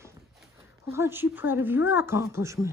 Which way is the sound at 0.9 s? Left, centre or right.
Centre.